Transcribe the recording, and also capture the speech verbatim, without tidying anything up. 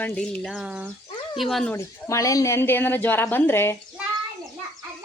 ಕಂಡಿಲ್ಲ. ಇವ ನೋಡಿ, ಮಳೆಯಲ್ಲಿ ನೆಂದು ಏನಾರ ಜ್ವರ ಬಂದರೆ.